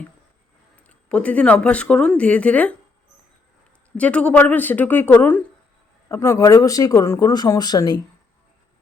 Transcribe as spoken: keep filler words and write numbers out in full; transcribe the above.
প্রতিদিন অভ্যাস করুন, ধীরে ধীরে যেটুকু পারবেন সেটুকুই করুন। আপনার ঘরে বসেই করুন, কোনো সমস্যা নেই।